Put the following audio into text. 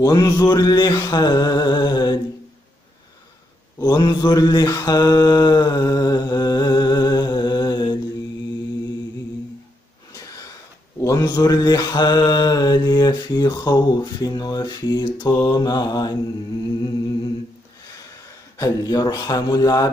وانظر لحالي، وانظر لحالي، وانظر لحالي في خوف وفي طمع، هل يرحم العبد؟